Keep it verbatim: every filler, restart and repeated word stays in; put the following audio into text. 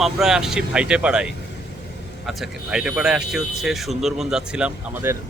আমরা আসছি ভাইটেপাড়ায়। আচ্ছা, ভাইটেপাড়ায় আসছি হচ্ছে সুন্দরবন যাচ্ছিলাম। আমাদের।